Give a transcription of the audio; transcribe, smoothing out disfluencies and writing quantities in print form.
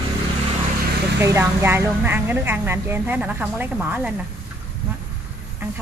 Cực kỳ đòn dài luôn, nó ăn cái nước ăn nè anh chị em thấy là nó không có lấy cái mỏ lên nè. Nó ăn.